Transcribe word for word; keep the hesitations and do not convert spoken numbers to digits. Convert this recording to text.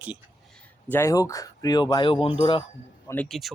কি। যাই হোক প্রিয় ভাই ও বন্ধুরা, অনেক কিছু।